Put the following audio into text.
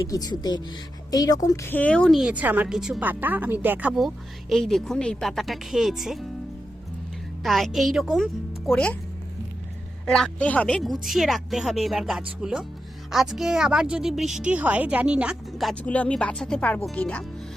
কিছুতে। এই রকম খেয়েও নিয়েছে আমার কিছু পাতা, আমি দেখাবো। এই দেখুন, এই পাতাটা খেয়েছে। তা এই রকম করে রাখতে হবে, গুছিয়ে রাখতে হবে এবার গাছগুলো। আজকে আবার যদি বৃষ্টি হয়, জানি না গাছগুলো আমি বাঁচাতে পারবো কিনা।